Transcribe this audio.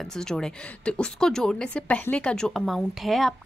जोड़े, तो उसको जोड़ने से पहले का जो अमाउंट है आप।